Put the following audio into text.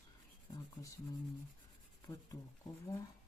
Так, ось мені потоково.